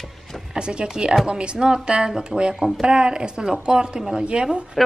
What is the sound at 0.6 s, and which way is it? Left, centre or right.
A woman's voice, right.